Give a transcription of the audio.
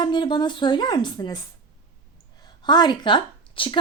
Bana söyler misiniz? Harika.